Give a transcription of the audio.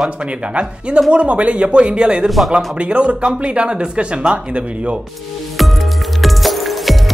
Launch பண்ணியிருக்காங்க. இந்த மூணு மொபைலை எப்போ இந்தியால எதிர்பார்க்கலாம் அப்படிங்கிற ஒரு கம்ப்ளீட்டான டிஸ்கஷன் தான் இந்த வீடியோ.